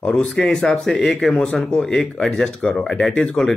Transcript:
और उसके हिसाब से एक इमोशन को एक एडजस्ट करो, that is called.